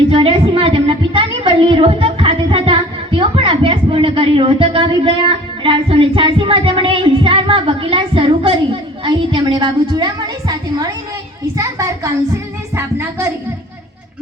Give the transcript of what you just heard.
84માં તેમના પિતાની બદલી રોહતક ખાતે થતા તેઓ પણ અભ્યાસ પૂર્ણ કરી રોહતક આવી ગયા. 1886માં તેમણે હિસારમાં વકીલાત શરૂ કરી. અહીં તેમણે બાબુ ચૂડામણી સાથે મળીને હિસાર બાર કાઉન્સિલની સ્થાપના કરી.